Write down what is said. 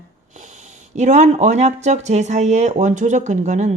이러한 언약적 제사의 원초적 근거는